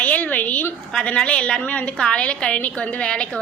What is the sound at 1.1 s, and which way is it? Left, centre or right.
A woman's voice, left.